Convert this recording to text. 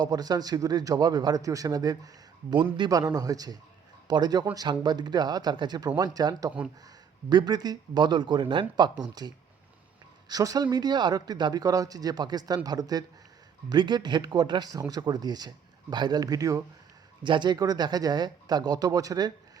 Operation সিঁদুরের জবাবে ভারতীয় সেনাদের বন্দি বানানো হয়েছে। পরে যখন সাংবাদিকরা তার কাছে প্রমাণ চান, তখন বিবৃতি বদল করে নেন পাকমন্ত্রী। সোশ্যাল মিডিয়া আরও একটি দাবি করা হচ্ছে যে পাকিস্তান ভারতের ব্রিগেড হেডকোয়ার্টার্স ধ্বংস করে দিয়েছে। ভাইরাল ভিডিও যাচাই করে দেখা যায় তা গত বছরের।